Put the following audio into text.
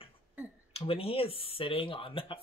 When he is sitting on that